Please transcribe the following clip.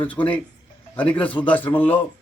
అనిగ్రహ వృద్ధాశ్రమంలో.